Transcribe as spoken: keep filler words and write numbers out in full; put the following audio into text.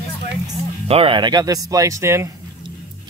All right, I got this spliced in.